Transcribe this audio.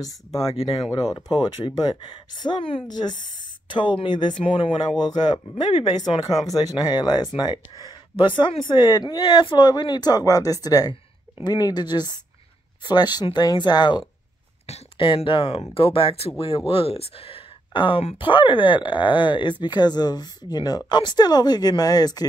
Just bog you down with all the poetry, but something just told me this morning when I woke up, maybe based on a conversation I had last night, but something said, yeah, Floy, we need to talk about this today. We need to just flesh some things out and go back to where it was. Part of that is because of, you know, I'm still over here getting my ass kicked.